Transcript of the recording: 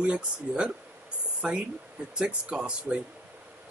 Ux here, sin hx cos y.